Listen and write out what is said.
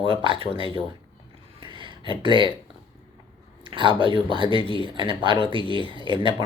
હવે પાછો નહીં જોઉં. એટલે આ બાજુ મહાદેવજી અને પાર્વતીજી એમને પણ.